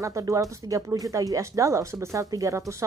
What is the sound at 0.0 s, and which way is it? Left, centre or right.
A woman's voice, right.